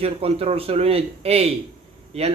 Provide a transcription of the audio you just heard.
Control solenoid A. Yan.